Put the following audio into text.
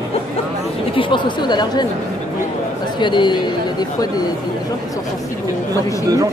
Et puis je pense aussi aux allergènes. Parce qu'il y a des fois des gens qui sont sensibles aux produits chimiques.